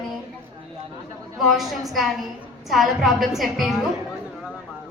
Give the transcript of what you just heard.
Washrooms కానీ చాలా problems చెప్పారు.